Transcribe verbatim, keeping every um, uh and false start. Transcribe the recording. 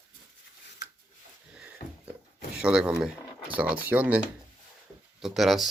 Środek mamy załatwiony. To teraz